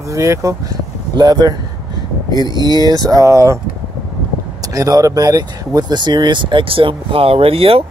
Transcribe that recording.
The vehicle, leather. It is an automatic with the Sirius XM radio.